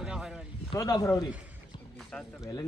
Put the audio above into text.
14 फरवरी।